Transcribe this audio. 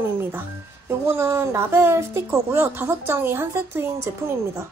입니다. 요거는 라벨 스티커고요. 5장이 한 세트인 제품입니다.